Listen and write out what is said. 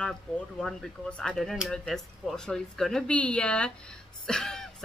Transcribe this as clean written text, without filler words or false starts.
I bought one because I didn't know this parcel is gonna be here. So